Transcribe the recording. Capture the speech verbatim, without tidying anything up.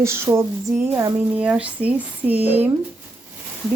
সবজি আমি নিয়ে আসছি সিম।